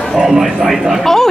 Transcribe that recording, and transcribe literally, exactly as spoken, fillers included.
Oh,